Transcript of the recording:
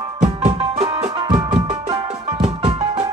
(no speech)